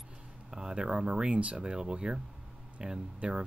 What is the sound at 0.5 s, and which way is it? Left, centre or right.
Speech, right.